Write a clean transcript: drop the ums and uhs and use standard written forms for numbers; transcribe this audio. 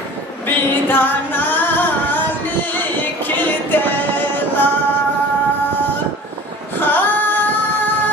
विधाना लिख देला। हाँ।